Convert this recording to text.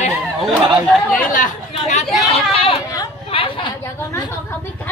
Vậy là ca tiếp tục ha. Giờ con nói con không biết.